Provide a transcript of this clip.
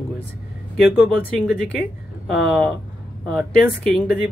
কেউ কেউ বলছে ইংরেজিকে টেন্সকে ইংরেজি।